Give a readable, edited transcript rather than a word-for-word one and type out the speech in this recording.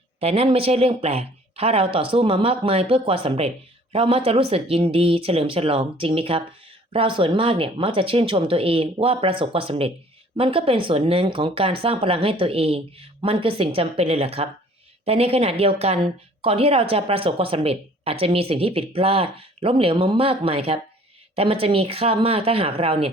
แต่นั่นไม่ใช่เรื่องแปลก ถ้าเราต่อสู้มามากมายเพื่อความสำเร็จ เรามักจะรู้สึกยินดีเฉลิมฉลองจริงไหมครับ เราส่วนมากเนี่ยมักจะชื่นชมตัวเองว่าประสบความสำเร็จ มันก็เป็นส่วนหนึ่งของการสร้างพลังให้ตัวเอง มันคือสิ่งจำเป็นเลยแหละครับ แต่ในขณะเดียวกันก่อนที่เราจะประสบความสำเร็จ อาจจะมีสิ่งที่ผิดพลาด ล้มเหลวมามากมายครับ แต่มันจะมีค่ามากถ้าหากเราเนี่ย